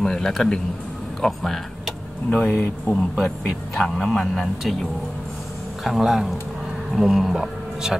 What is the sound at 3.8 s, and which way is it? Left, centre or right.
Speech, centre.